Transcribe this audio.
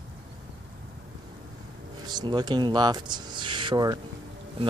Just looking left, short.